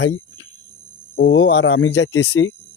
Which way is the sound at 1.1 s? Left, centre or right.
Left.